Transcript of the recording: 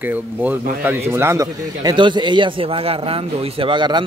Que vos no estás disimulando. Entonces ella se va agarrando y se va agarrando.